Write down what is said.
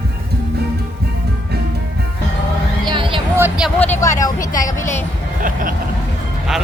อย่าพูด อย่าพูดดีกว่าเดี๋ยวผิดใจกับพี่เล